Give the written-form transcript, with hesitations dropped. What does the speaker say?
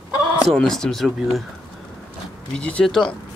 Co one z tym zrobiły? Widzicie to?